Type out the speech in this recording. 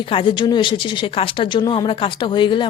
কাজের জন্য এসেছি, সেই কাজটার জন্য আমরা কাজটা হয়ে গেলে।